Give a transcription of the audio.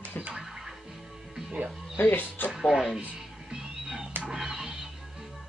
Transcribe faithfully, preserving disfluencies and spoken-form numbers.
Via. Hey, checkpoint.